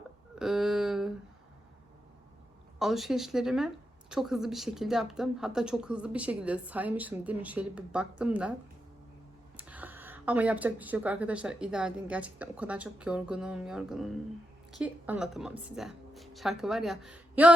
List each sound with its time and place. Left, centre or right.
0.3 s a sound: centre
2.7 s speech: centre
9.6 s speech: centre